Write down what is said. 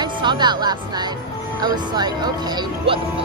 I saw that last night, I was like, okay, what the fuck?